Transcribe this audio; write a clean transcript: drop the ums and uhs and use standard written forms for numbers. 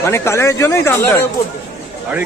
মানে কালারের জন্যই দামটা। আরে।